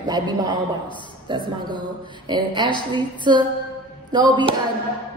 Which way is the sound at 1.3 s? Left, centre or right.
Centre.